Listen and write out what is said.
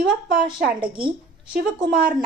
Shivappa Shandagi, Shivakumar.